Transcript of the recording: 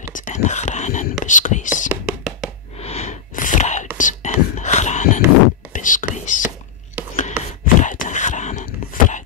En granen biscuits. Fruit en granen biscuits. Fruit en granen, fruit.